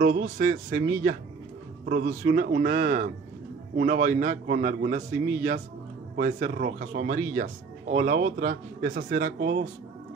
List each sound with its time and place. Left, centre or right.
0.0 s a man's voice: right